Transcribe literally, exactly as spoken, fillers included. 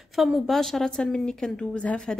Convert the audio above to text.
فمباشره مني كندوزها في.